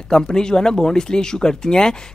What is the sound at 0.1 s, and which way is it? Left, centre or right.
Speech, centre.